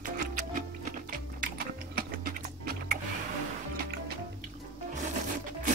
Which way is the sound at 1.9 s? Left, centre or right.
Right.